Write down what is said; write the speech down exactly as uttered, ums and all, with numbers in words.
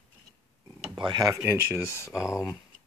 by half inches. Um,